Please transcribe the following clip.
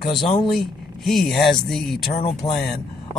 Because only He has the eternal plan.